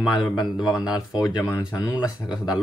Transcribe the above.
Doveva andare al Foggia ma non si sa nulla, stessa cosa da.